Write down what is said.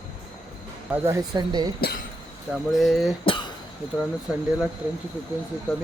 आज आहे संडे, त्यामुळे मित्रांनो, संडेला ट्रेनची फ्रिक्वेन्सी कमी.